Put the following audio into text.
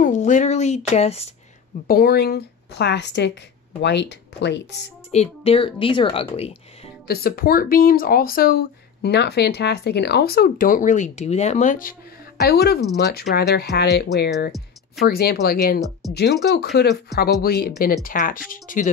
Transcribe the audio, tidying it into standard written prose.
Literally just boring plastic white plates. These are ugly. The support beams also not fantastic and also don't really do that much. I would have much rather had it where, for example, again, Joonko could have probably been attached to the